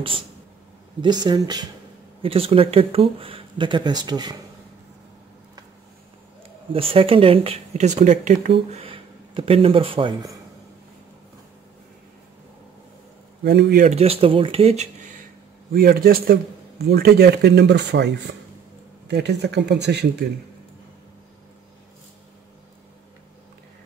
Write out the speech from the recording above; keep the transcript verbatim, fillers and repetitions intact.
This end, it is connected to the capacitor. The second end, it is connected to the pin number five. When we adjust the voltage, we adjust the voltage at pin number five, that is the compensation pin.